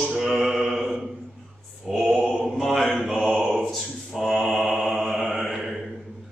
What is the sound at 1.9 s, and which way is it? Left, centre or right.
Mantra, centre.